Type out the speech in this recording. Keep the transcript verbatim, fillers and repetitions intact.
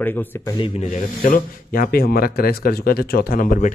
पड़ेगा, उससे पहले ही विन हो जाएगा। तो चलो यहाँ पे हमारा क्रैश कर चुका है, तो चौथा नंबर बैठ।